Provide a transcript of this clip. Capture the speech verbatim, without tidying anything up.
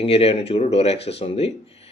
Area నుంచి కూడా door access ఉంది.